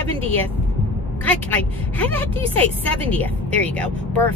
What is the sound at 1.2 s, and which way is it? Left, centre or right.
Speech, centre.